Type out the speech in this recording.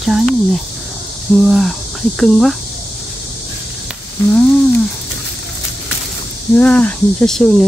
Trái này nè. Wow, thấy cưng quá. Wow, nhìn trái siêu nè.